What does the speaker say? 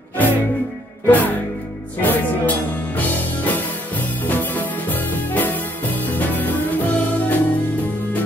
Came back to wait.